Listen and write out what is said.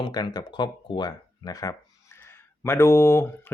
มกันกับครอบครัวนะครับ มาดู